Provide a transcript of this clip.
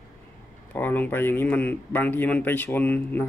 พอลงไปอย่างนี้มันบางทีมันไปชนนะ